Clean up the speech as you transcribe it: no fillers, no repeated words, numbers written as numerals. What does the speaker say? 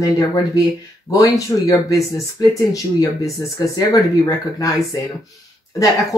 And they're going to be going through your business, splitting through your business, because they're going to be recognizing that a